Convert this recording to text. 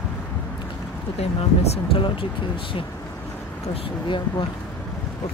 Tutaj mamy Scientology Kirche, Kościół Diabła.